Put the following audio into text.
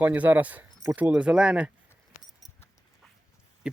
Коні зараз почули зелене. І